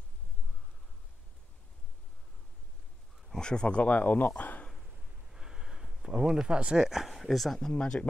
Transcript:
Not sure if I got that or not, but I wonder if that's it. Is that the magic